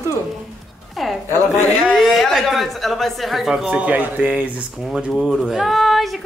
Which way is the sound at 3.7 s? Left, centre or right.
Centre.